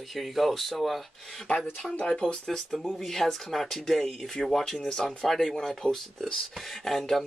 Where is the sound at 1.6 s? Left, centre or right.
Centre.